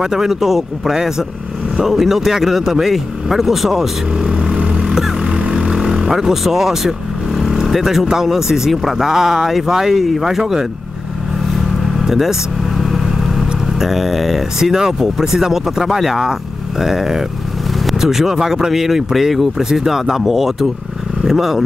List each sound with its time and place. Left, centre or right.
0.0 s speech: centre
4.2 s a sound: right
4.8 s vehicle: centre
8.1 s speech: centre
11.5 s vehicle: centre
16.8 s speech: centre